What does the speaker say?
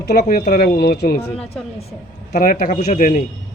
তোলা কইয়া তারা অরুণাচল নিছে? অরুণাচল নিছে। তারা টাকা পয়সা দেয়নি?